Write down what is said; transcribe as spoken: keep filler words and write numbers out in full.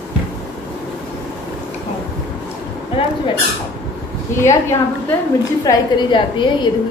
आराम से बैठो खाओ। ये यार यहाँ पर होता है मिर्ची फ्राई करी जाती है, ये देखो।